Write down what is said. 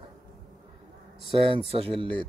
Senza cellette.